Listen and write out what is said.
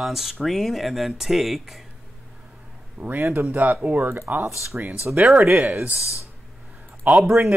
On screen and then take random.org off screen. So there it is. I'll bring